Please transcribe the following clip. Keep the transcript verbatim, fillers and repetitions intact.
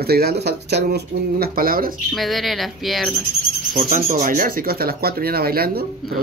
Me está ayudando a echar unos, un, unas palabras. Me duelen las piernas. Por tanto bailar, se quedó hasta las cuatro de la mañana bailando. Pero